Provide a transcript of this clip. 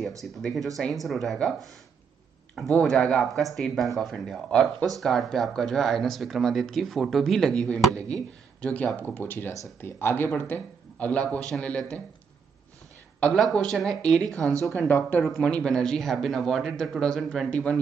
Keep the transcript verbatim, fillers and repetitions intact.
F C. तो देखिए जो सही आंसर हो जाएगा वो हो जाएगा आपका state bank of India. और उस कार्ड पे आपका जो है I N S Vikramaditya की फोटो भी लगी हुई मिलेगी जो कि आपको पूछी जा सकती है। आगे बढ़ते हैं, अगला क्वेश्चन ले लेते हैं। अगला क्वेश्चन है, Eric Hansok and Doctor Rukmani Banerjee have been awarded the two thousand twenty one।